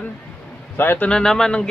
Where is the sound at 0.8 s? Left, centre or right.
Left.